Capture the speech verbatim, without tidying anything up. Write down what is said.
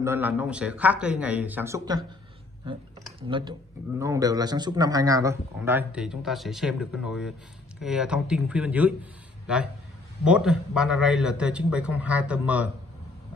Nên là nó sẽ khác cái ngày sản xuất nha. Đấy, nó, nó đều là sản xuất năm hai nghìn thôi. Còn đây thì chúng ta sẽ xem được cái nội cái thông tin phía bên dưới. Đây, Bose Panerai lờ tê chín bảy không hai tê em.